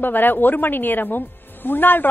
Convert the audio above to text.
வர 1 மணி நேரமும் முன்னாள்.